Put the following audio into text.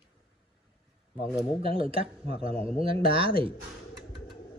Mọi người muốn gắn lưỡi cắt hoặc là mọi người muốn gắn đá thì.